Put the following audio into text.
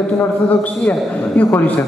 Την Ορθοδοξία ή χωρίς.